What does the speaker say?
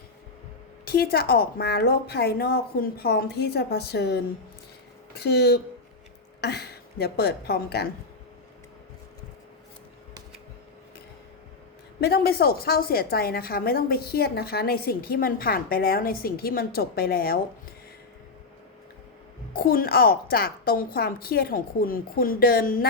ที่จะออกมาโลกภายนอกคุณพร้อมที่จะเผชิญ คือ อ่ะเดี๋ยวเปิดพร้อมกัน ไม่ต้องไปโศกเศร้าเสียใจนะคะ ไม่ต้องไปเครียดนะคะ ในสิ่งที่มันผ่านไปแล้ว ในสิ่งที่มันจบไปแล้ว คุณออกจากตรงความเครียดของคุณ คุณเดินหน้า